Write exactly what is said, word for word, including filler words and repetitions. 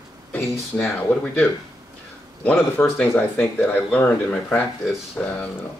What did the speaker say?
Peace now. What do we do? One of the first things I think that I learned in my practice, um,